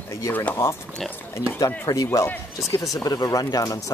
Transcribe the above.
A year and a half, and you've done pretty well. Just give us a bit of a rundown on some.